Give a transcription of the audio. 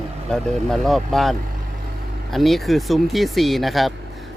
เราเดินมารอบบ้าน อันนี้คือซุ้มที่ 4 นะครับ